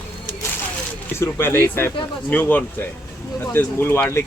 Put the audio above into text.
20 रुपयाला एक आहे. न्यू बॉर्नचं आहे आणि ते मूल वाढले.